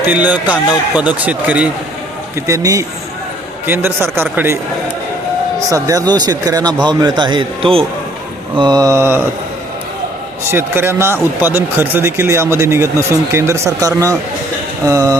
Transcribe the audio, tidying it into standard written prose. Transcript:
तील कांदा उत्पादक शेतकरी की त्यांनी केंद्र सरकारकडे सध्या जो शेतकऱ्यांना भाव मिळत आहे तो शेतकऱ्यांना उत्पादन खर्च देखील यामध्ये निघत नसून केंद्र सरकारनं.